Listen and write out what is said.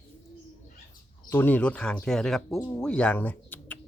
ตัวนี้รถห่างแท้ด้วยครับโอ้ยยางไหม